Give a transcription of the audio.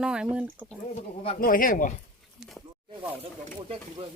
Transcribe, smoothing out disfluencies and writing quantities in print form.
น้อยหมื่นกว่าบาท น้อยแห้งบ่